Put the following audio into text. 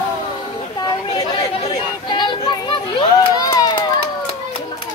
Tarik.